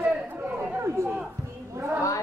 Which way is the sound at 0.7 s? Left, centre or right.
Right.